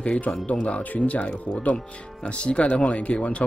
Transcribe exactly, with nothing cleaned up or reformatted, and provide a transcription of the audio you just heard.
可以转动的啊，裙甲有活动。那膝盖的话呢，也可以弯超。